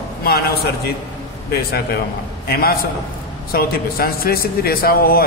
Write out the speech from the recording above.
માનવ સર્જિત રેસા કહેવામાં આવે. એમાં સૌથી સંશ્લેષિત રેસાઓ હોય.